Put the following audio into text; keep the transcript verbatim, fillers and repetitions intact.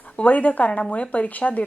वैध कारणामुळे परीक्षा देत.